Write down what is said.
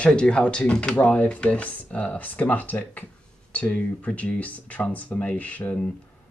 Showed you how to derive this schematic to produce transformation.